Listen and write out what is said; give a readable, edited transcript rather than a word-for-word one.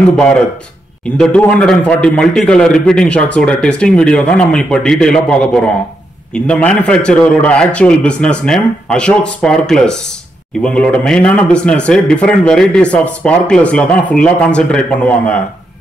பாரத். இந்த 240 multi colour repeating ஷாட்ஸோட testing video தான் நம்ம இப்ப டீடைலா பார்க்க போறோம். இந்த மேனுஃபேக்சரரோட actual business name Ashok sparklers. இவங்களோட மெயினான business different varieties of ஸ்பார்க்லர்ஸ்ல தான் ஃபுல்லா கான்சென்ட்ரேட் பண்ணுவாங்க.